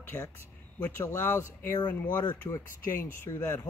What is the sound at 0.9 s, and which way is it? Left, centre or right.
Speech, left.